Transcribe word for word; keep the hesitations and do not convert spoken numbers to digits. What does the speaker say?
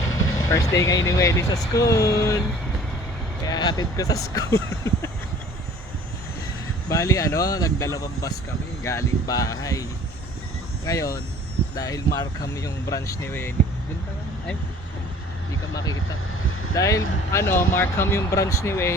First day ngayon ni Welly sa school. Kaya hatid ko sa school. Bali ano, nagdalawang bus kami galing bahay. Ngayon, dahil Markham yung branch ni Welly. Dun ka nga. Ay, hindi ka makita. Dahil ano, Markham yung branch ni Welly.